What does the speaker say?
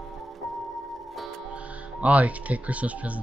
Oh, you can take Christmas presents.